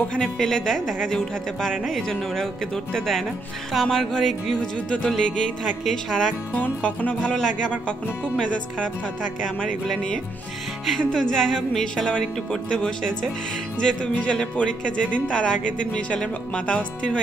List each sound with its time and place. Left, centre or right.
0.1 s speech: centre
3.7 s music: centre
4.6 s speech: centre
6.5 s music: left
7.3 s speech: centre
11.1 s speech: centre